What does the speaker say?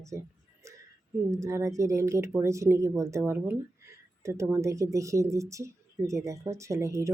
আছে। আর আজকে রেলগেট পড়েছি নাকি বলতে পারবো না, তো তোমাদেরকে দেখিয়ে দিচ্ছি যে দেখো ছেলে হিরো।